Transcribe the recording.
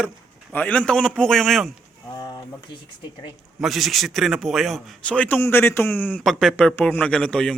Ilang taon na po kayo ngayon? Magsi 63. Magsi 63 na po kayo. So itong ganitong pagpe-perform na ganito, yung